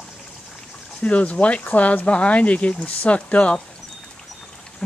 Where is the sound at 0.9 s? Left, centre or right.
Left.